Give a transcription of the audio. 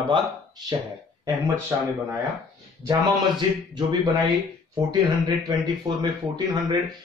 शहर अहमद शाह ने बनाया। जामा मस्जिद जो भी बनाई 1424 में, 1400।